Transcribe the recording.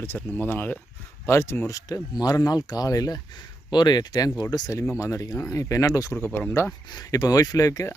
பறிச்சிடணும். முதல் நாள் பறித்து முடிச்சுட்டு மறுநாள் காலையில் ஒரு 8 டேங்க் போட்டு செலிமாக மருந்து அடிக்கணும். இப்போ என்ன டோஸ் கொடுக்க போகிறோம்னா, இப்போ ஒயிட் ஃப்ளேவுக்கு.